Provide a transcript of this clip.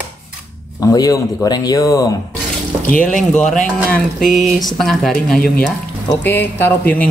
Monggo Yung, digoreng Yung. Giling goreng nganti setengah garing Yung ya. Oke, karo biyunge.